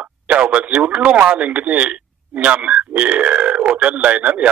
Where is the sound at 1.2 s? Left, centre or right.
Right.